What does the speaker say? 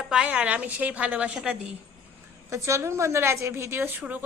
পায় আর আমি সেই ভালোবাসাটা দিই। তো চলুন বন্ধুরা, আজকে ভিডিও শুরু।